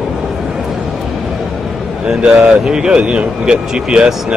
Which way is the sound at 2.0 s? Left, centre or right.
Centre.